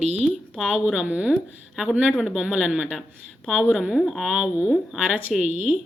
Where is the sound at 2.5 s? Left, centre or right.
Centre.